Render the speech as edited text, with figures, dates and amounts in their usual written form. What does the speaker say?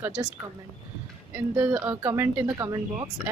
Just comment in the comment box.